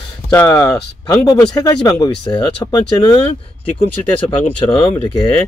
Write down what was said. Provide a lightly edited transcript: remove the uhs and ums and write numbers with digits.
자, 방법은 세 가지 방법이 있어요. 첫 번째는 뒤꿈치를 떼서 방금처럼 이렇게.